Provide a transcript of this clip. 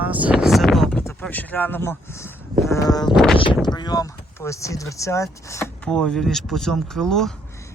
У нас все добре. Тепер ще глянемо внутрішній пройом по ось цій дверцят, вірніше, по цьому крилу.